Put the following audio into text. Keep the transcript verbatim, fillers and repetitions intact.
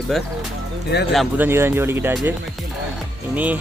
இப்போ எல்லாம் புதஞ்சு புதஞ்சு வலிக்கிட்டாச்சு. இனி.